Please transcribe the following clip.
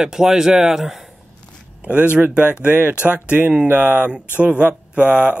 It plays out. There's Redback there, tucked in, sort of up